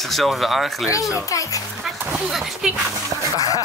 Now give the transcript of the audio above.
Zichzelf even aangeleerd zo. Kijk.